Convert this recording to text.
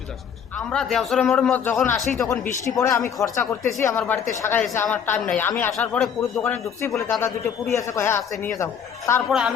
আমরা দেওসরের মোড় যখন আসি তখন বৃষ্টি পড়ে, আমি খরচা করতেছি, আমার বাড়িতে শাখায় এসে আমার টাইম নাই। আমি আসার পরে পুরীর দোকানে ঢুকছি, বলে দাদা দুটো পুরি আছে, হ্যাঁ আছে, নিয়ে যাও। তারপরে আমি।